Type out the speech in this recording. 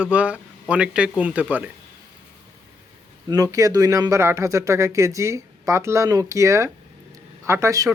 বা অনেকটাই কমতে পারে। নোকিয়া 2 নাম্বার 8,000 টাকা কেজি, পাতলা নোকিয়া 2,800।